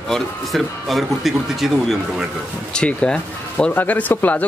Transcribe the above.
और सिर्फ अगर कुर्ती कुर्ती चाहिए तो वो भी हम प्रोवाइड करते हैं। ठीक है। और अगर इसको प्लाजो